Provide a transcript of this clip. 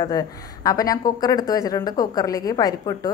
അപ്പോൾ ഞാൻ കുക്കർ എടുത്ത് വെച്ചിട്ടുണ്ട്. കുക്കറിലേക്ക് പരിപ്പിട്ടു.